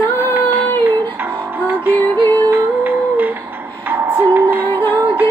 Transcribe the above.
Tonight I'll give you, tonight I'll give.